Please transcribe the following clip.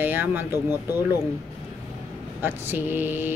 Mayayaman tumutulong. At si